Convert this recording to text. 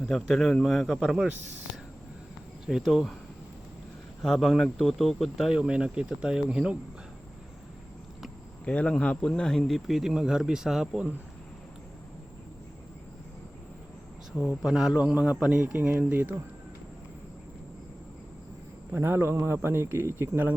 Good afternoon, mga ka-farmers. So ito, habang nagtutukod tayo, may nakita tayong hinog. Kaya lang hapon na, hindi pwedeng mag-harvest sa hapon. So panalo ang mga paniki ngayon dito. Panalo ang mga paniki, i-check na lang.